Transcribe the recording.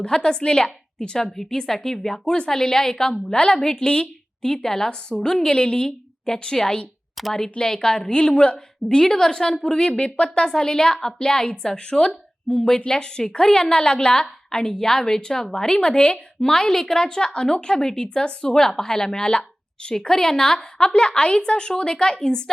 शोधात असलेल्या, तिच्या भेटीसाठी व्याकुळ झालेल्या एका मुलाला भेटली ती त्याला सोडून गेलेली त्याची आई. वारीतल्या एका रीलमुळं 1.5 वर्षांपूर्वी बेपत्ता झालेल्या आपल्या आईचा शोध मुंबईतल्या शेखर यांना लागला आणि यावेळच्या वारीमध्ये माय लेकराच्या अनोख्या भेटीचा सोहळा पाहायला मिळाला. शेखर यांना आपल्या आईचा शोध एका इन्स्टा